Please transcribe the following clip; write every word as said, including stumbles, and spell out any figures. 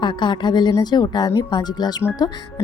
পাকা আঠা বেল এনেছে, ওটা আমি পাঁচ গ্লাস মতো।